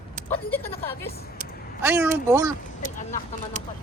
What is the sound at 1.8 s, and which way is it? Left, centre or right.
Speech, centre.